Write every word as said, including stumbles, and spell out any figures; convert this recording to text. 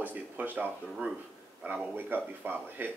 Always get pushed off the roof, but I would wake up before I would hit.